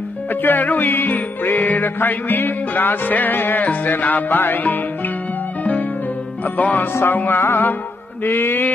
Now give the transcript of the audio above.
အကျွဲတို့ဤပြေရခိုင်သည်လာဆဲစနာပိုင်အသောဆောင်ကနေ။